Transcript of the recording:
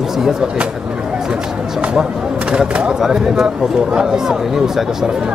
امسيات، باقي واحد من الامسيات ان شاء الله اللي غتكون كتعرف كذلك حضور السريني وسعيدة شرف.